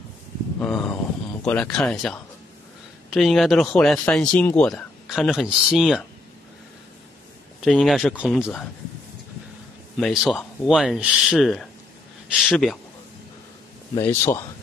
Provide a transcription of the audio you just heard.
我们过来看一下，这应该都是后来翻新过的，看着很新啊。这应该是孔子，没错，万世师表，没错。